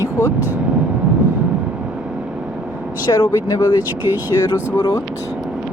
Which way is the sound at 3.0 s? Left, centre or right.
Left.